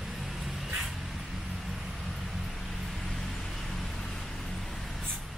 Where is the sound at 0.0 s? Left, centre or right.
Centre.